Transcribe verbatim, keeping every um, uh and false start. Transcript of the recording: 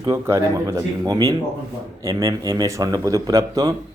Kari Mohammad Abdul Momin, M M M A স্বর্ণপদকপ্রাপ্ত।